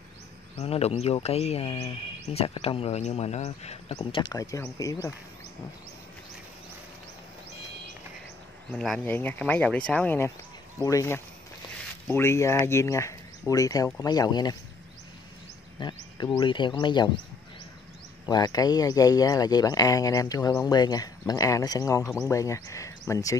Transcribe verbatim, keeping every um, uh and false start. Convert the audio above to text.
Nó, nó đụng vô cái uh, miếng sắt ở trong rồi, nhưng mà nó nó cũng chắc rồi chứ không có yếu đâu. Đó. Mình làm vậy nha, cái máy dầu đê sáu nha anh em, buli nha, buli uh, zin nha, buli theo cái máy dầu nha anh em. Đó, cái buli theo cái máy dầu. Và cái dây á, là dây bản A nha anh em, chứ không phải bản B nha. Bản A nó sẽ ngon hơn bản B nha. Mình sử